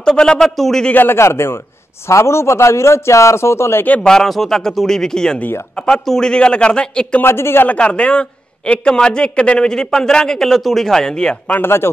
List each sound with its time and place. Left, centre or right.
0.0 s a man's voice: centre
0.9 s speech: left
1.2 s a man's voice: left
2.0 s a man's voice: left
4.0 s a man's voice: centre
7.2 s a man's voice: left
7.6 s a man's voice: left
11.6 s speech: left